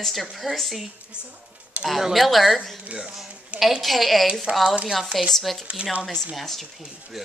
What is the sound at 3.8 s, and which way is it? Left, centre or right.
Speech, centre.